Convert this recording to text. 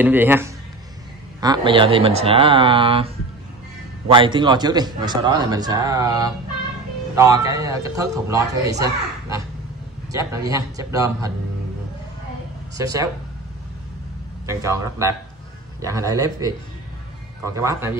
Quý vị ha. Đó, bây giờ thì mình sẽ quay tiếng loa trước đi, rồi sau đó thì mình sẽ đo cái kích thước thùng loa cho quý vị xem. Nè, chép nữa gì ha, chép đơm hình xéo xéo tròn tròn rất đẹp, dạng hình elip gì. Còn cái bát này.